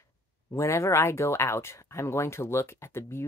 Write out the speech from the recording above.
Whenever I go out, I'm going to look at the